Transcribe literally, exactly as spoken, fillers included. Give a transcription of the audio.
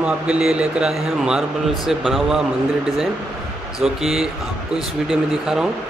आपके लिए लेकर आए हैं मार्बल से बना हुआ मंदिर डिज़ाइन, जो कि आपको इस वीडियो में दिखा रहा हूँ।